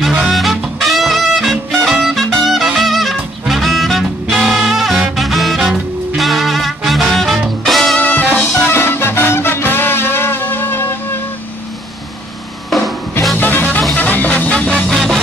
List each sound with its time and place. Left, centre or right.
0.3 s music: centre
8.0 s music: left
12.6 s music: centre
13.4 s music: left
14.7 s music: centre